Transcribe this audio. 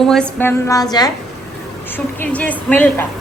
Smell না যায়, শুটকির যে স্মেলটা।